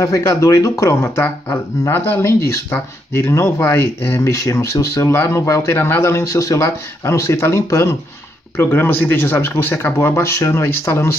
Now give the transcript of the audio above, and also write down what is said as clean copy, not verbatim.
Navegador aí do Chrome, tá? Nada além disso, tá? Ele não vai mexer no seu celular, não vai alterar nada além do seu celular, a não ser tá limpando programas indesejáveis que você acabou abaixando aí, instalando.